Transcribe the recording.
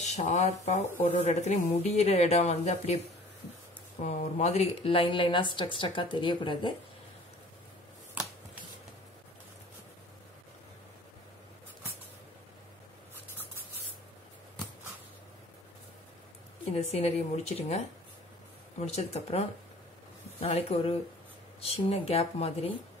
ஷார்ப்பாக ஒரு ஒரு இடத்துலையும் முடியிற இடம் வந்து அப்படியே ஒரு மாதிரி லைன் லைனாக ஸ்ட்ரக் ஸ்ட்ரக்காக தெரியக்கூடாது. இந்த சீனரியை முடிச்சிடுங்க. முடிச்சதுக்கப்புறம் நாளைக்கு ஒரு சின்ன கேப் மாதிரி.